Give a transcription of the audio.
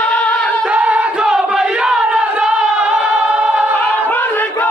देखो भैया रज़ा।